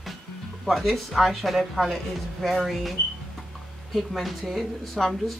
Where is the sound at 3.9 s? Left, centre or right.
Centre.